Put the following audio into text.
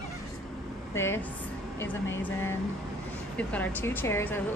This is amazing. We've got our two chairs, our little